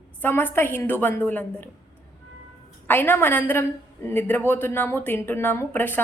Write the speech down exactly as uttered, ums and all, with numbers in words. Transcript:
సమస్త హిందూ బంధువులందరూ. అయినా మనందరం నిద్రపోతున్నాము, తింటున్నాము, ప్రశాంతంగా.